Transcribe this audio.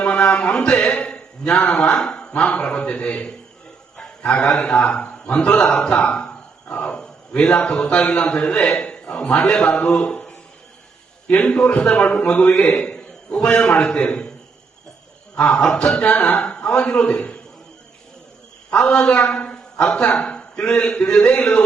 ಅಂತೆ ಜ್ಞಾನವಾನ್ ಮಾಂ ಪ್ರಪದ್ಯತೆ. ಹಾಗಾಗಿ ಆ ಮಂತ್ರದ ಅರ್ಥ, ವೇದಾರ್ಥ ಗೊತ್ತಾಗಿಲ್ಲ ಅಂತ ಹೇಳಿದ್ರೆ ಮಾಡಲೇಬಾರದು. 8 ವರ್ಷದ ಮಗುವಿಗೆ ಉಪನಯನ ಮಾಡಿಸ್ತೇವೆ, ಆ ಅರ್ಥಜ್ಞಾನ ಅವಾಗಿರೋದಿಲ್ಲ. ಆವಾಗ ಅರ್ಥ ತಿಳಿಯದೇ ಇಲ್ಲದ.